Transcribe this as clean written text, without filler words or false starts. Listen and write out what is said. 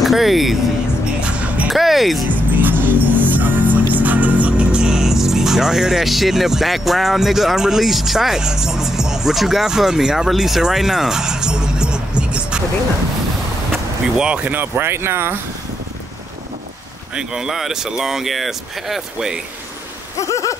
Crazy. Crazy. Y'all hear that shit in the background, nigga? Unreleased track. What you got for me? I release it right now. We walking up right now. I ain't gonna lie, this a long ass pathway.